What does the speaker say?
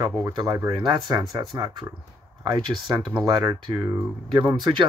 Trouble with the library in that sense. That's not true. I just sent them a letter to give them suggestions.